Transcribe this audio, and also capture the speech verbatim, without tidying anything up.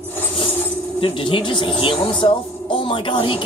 Dude, did he just heal himself? Oh my god, he